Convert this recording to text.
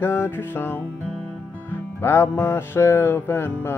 Country song about myself and my